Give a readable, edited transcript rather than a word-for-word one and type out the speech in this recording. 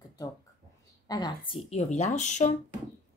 TikTok. Ragazzi, io vi lascio.